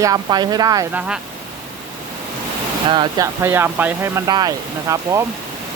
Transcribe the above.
ยามไปให้ได้นะฮะ จะพยายามไปให้มันได้นะครับผม